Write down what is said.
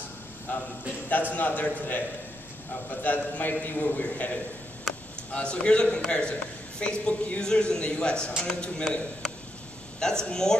That's not there today, but that might be where we're headed. So here's a comparison. Facebook users in the US, 102 million. That's more